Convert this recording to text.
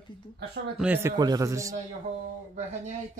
Піду. А що ви Ну, якщо Коля разрешит. Василівна, його виганяєте?